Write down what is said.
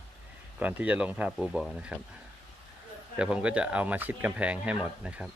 ก่อนที่จะลงผ้าปูบ่อนะครับ เดี๋ยวผมก็จะเอามาชิดกำแพงให้หมดนะครับ